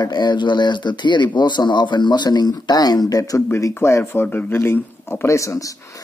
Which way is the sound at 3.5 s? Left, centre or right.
Left.